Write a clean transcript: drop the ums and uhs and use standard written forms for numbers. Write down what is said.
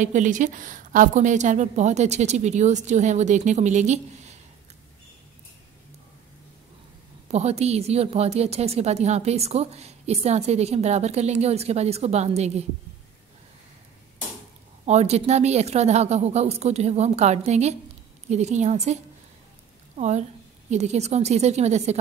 कर लीजिए, आपको मेरे चैनल पर बहुत अच्छी अच्छी वीडियोस जो हैं वो देखने को मिलेंगी। बहुत ही इजी और बहुत ही अच्छा है। इसके बाद यहाँ पे इसको इस तरह से देखें बराबर कर लेंगे और इसके बाद इसको बांध देंगे और जितना भी एक्स्ट्रा धागा होगा उसको जो है वो हम काट देंगे। ये देखें यहाँ से, और ये देखिए इसको हम सीज़र की मदद से।